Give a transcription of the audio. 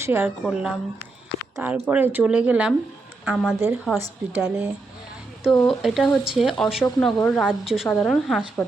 Share করলাম। তারপরে চলে গেলাম আমাদের হসপিটালে। তো এটা হচ্ছে অশোকনগর রাজ্য সাধারণ হাসপাতাল।